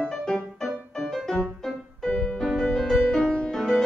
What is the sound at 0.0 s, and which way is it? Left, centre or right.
Music, centre.